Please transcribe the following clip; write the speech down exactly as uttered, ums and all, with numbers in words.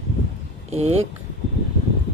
एक।